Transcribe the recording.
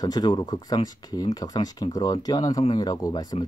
전체적으로 격상시킨 그런 뛰어난 성능이라고 말씀을.